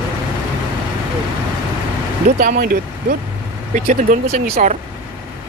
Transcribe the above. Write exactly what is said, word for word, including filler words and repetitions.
Ndut, tak omong, Ndut. Ndut, pijet nggonku sing ngisor.